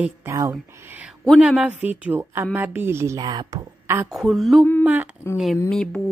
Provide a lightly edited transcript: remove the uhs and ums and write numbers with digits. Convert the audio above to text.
Breakdown. Kunamavidiyo amabili lapho akhuluma ngemibuzo.